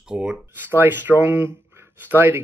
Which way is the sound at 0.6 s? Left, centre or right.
Right.